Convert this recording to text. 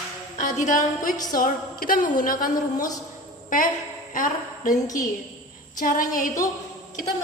Di dalam quicksort kita menggunakan rumus P, R, dan Q. Caranya itu kita